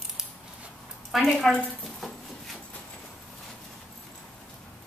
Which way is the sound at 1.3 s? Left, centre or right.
Centre.